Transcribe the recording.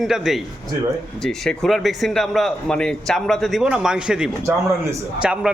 দেই। জি ভাই। জি, সেই খুরার ভ্যাকসিনটা আমরা মানে চামড়াতে দিব না মাংসে দিব? চামড়ার নিচে। চামড়া।